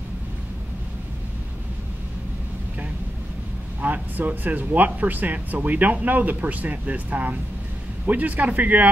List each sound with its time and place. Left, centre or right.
3.8 s speech: right